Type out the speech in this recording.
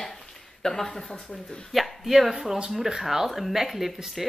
Dat mag ik nog van tevoren niet doen. Ja, die hebben we voor onze moeder gehaald. Een MAC lippenstift.